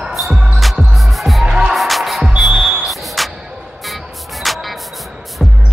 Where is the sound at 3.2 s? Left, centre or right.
Centre.